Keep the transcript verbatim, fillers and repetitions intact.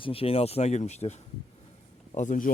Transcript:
Şeyin altına girmiştir. Az önce.